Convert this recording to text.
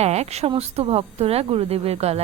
এক সমস্ত ভক্তরা গুরুদেবের গলায়।